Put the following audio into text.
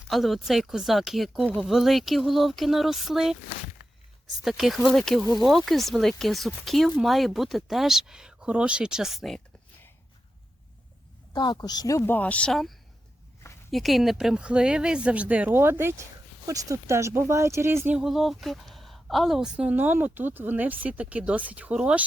Але оцей козак, якого великі головки наросли, з таких великих головків, з великих зубків має бути теж хороший часник. Також Любаша, який непримхливий, завжди родить, хоч тут теж бувають різні головки, але в основному тут вони всі такі досить хороші.